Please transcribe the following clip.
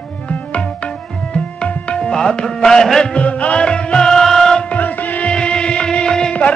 پت پہت ار لاپسی۔